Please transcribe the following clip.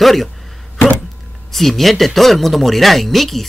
Si miente, todo el mundo morirá en Mickey.